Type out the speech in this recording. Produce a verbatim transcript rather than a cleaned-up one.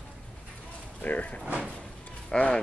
There. Uh,